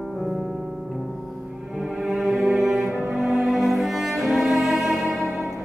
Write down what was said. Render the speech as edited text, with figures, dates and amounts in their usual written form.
(no speech)